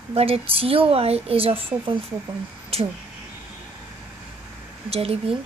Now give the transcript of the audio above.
But its UI is of 4.4.2 Jelly Bean.